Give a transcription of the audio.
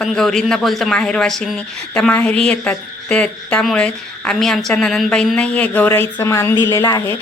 पण गौरींना बोलतो माहेरवाशींनी, त्या माहेरी येतात ते, त्यामुळे आम्ही आमच्या नणंदबाईंनाही हे गौराईचं मान दिलेलं आहे.